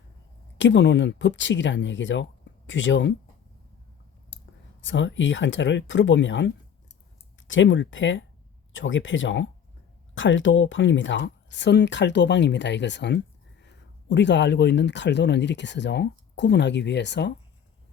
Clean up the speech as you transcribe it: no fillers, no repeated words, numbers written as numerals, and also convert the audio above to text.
기본어는 법칙이라는 얘기죠. 규정. 그래서 이 한자를 풀어보면 재물패, 조개패죠. 칼도방입니다. 선칼도방입니다. 이것은 우리가 알고 있는 칼도는 이렇게 쓰죠. 구분하기 위해서.